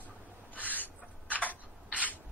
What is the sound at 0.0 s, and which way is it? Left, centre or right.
Owl, left.